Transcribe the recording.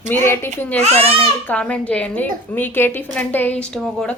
మీరు ఏ టిఫిన్ చేశారనేది కామెంట్ చేయండి. మీకు ఏ టిఫిన్ అంటే ఇష్టమో కూడా.